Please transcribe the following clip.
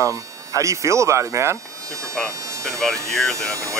How do you feel about it, man? Super pumped. It's been about a year that I've been